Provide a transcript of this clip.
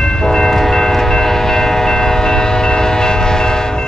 (no speech)